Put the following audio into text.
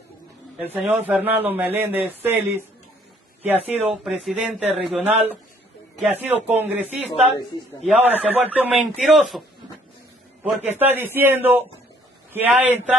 El señor Fernando Meléndez Celis, que ha sido presidente regional, que ha sido congresista y ahora se ha vuelto mentiroso, porque está diciendo que ha entrado.